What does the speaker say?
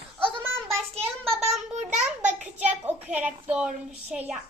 O zaman başlayalım. Babam buradan bakacak okuyarak doğru mu şey yap.